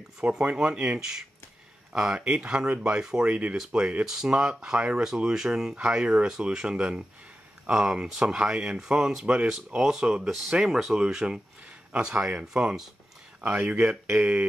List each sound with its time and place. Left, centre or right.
0.5 s speech: centre
9.8 s speech: centre